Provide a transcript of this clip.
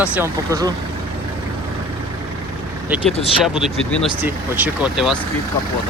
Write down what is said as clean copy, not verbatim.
Зараз я вам покажу, які тут ще будуть відмінності очікувати вас під капотом.